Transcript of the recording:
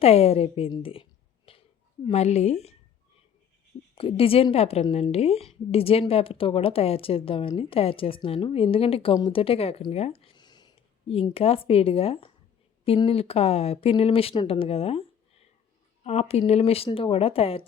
తయారైపోయింది. మళ్ళీ design paper ఉందండి, డిజైన్ పేపర్తో కూడా తయారు చేద్దామని తయారు చేస్తున్నాను. ఎందుకంటే గమ్ముతోటే కాకుండా ఇంకా స్పీడ్గా పిన్నుల మిషన్ ఉంటుంది కదా, ఆ పిన్నుల మిషన్తో కూడా తయారు.